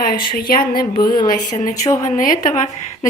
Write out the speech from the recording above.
Що я не билася, нічого не этого.